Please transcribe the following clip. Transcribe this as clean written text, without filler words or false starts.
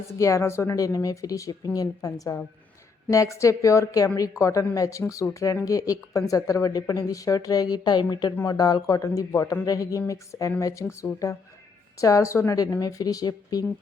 1199، free shipping in Punjab. Next ہے pure cambric cotton matching suit رہن گے۔ 175 وڈے پنے دی شرٹ رہے گی، 2.5 metre model cotton the bottom رہے گی۔ Mix and matching suit آ، 499، فری شپنگ۔